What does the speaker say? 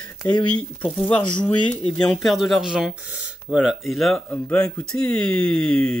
Et oui, pour pouvoir jouer, eh bien on perd de l'argent. Voilà, et là, ben écoutez,